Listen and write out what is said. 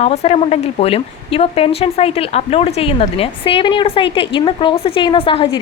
അവസരമുണ്ടെങ്കിൽ പോലും ഇവ പെൻഷൻ സൈറ്റിൽ അപ്ലോഡ് ചെയ്യുന്നതിന് സേവനയുടെ സൈറ്റ് ഇന്ന് ക്ലോസ് ചെയ്യുന്ന സാഹചര്യത്തിൽ.